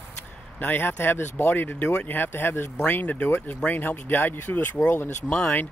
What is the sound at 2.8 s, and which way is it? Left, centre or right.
Speech, left.